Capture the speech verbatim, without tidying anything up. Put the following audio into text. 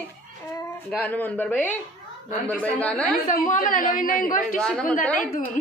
गाणं म्हण बर बाई, म्हण बर बाई गाणं. आणि समूह आम्हाला नवीन नवीन गोष्टी शिकून जाते इथून.